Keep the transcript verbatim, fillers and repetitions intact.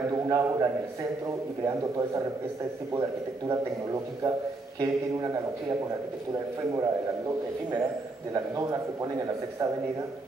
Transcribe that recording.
Una ágora en el centro y creando todo esta, este tipo de arquitectura tecnológica que tiene una analogía con la arquitectura efímera de las, efímera de las lonas que ponen en la Sexta Avenida.